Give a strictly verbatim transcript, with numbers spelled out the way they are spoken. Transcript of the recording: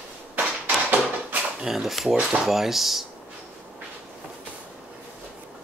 And the fourth device.